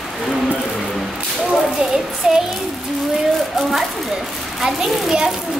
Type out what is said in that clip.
Oh, it says dual. Oh, what is this? I think we have to.